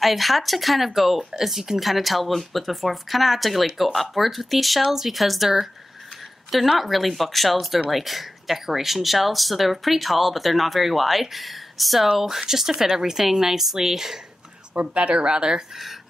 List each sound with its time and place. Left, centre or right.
0.0 s speech: centre
6.8 s speech: centre
15.0 s a woman's voice: right
15.7 s speech: centre